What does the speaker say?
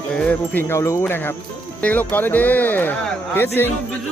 เออผู้พิงเขารู้นะครับเด็กลูกกอดดี Kissing.